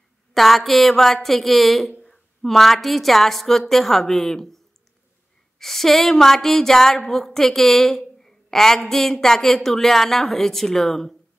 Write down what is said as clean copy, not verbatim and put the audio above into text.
তাকে এবার থেকে মাটি চাষ করতে হবে, সেই মাটি যার বুক থেকে একদিন তাকে তুলে আনা হয়েছিল।